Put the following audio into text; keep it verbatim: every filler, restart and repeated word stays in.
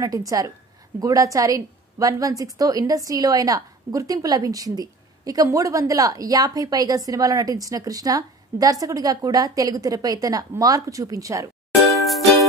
నటించారు. గూఢచారి one one six తో ఇండస్ట్రీలో ఆయన గుర్తింపు లభించింది. ఇక మూడు వందల యాభై పైగా సినిమాలో నటించిన కృష్ణ దర్శకుడిగా కూడా తెలుగు తెరపై తన మార్కు చూపించారు.